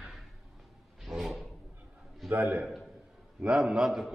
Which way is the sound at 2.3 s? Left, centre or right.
Right.